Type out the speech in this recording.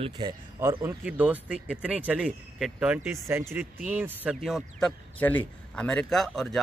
मुल्क है और उनकी दोस्ती इतनी चली कि 20th century 3 सदियों तक चली। अमेरिका और।